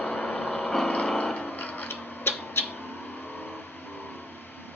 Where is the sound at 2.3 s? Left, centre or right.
Left.